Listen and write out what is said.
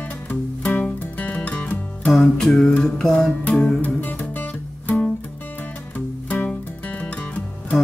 Hunter the punter.